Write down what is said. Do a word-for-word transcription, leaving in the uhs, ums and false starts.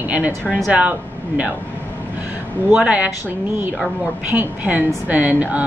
And it turns out, no. What I actually need are more paint pens than um,